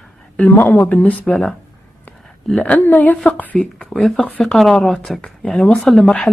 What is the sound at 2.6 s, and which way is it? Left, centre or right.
Speech, left.